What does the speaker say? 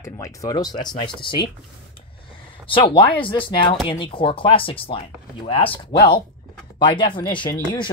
And white photo, so that's nice to see. So why is this now in the Core Classics line, you ask? Well, by definition, usually